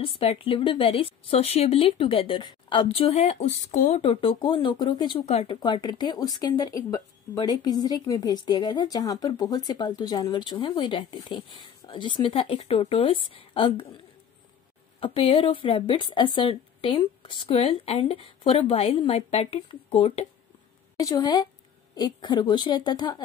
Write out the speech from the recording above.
Pet lived very sociably together. अब जो है उसको टोटो को नौकरों के जो क्वार्टर थे उसके अंदर एक बड़े पिंजरे में भेज दिया गया था, जहां पर बहुत से पालतू जानवर जो हैं वो रहते थे, जिसमें था एक tortoise, a pair of rabbits, a tame squirrel and for a while my pet goat. जो है एक खरगोश रहता था।